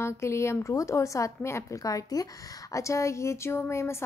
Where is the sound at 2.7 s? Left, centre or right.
Left.